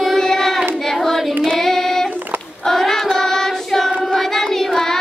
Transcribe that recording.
And the holiness. Ũrogocwo Mwathani.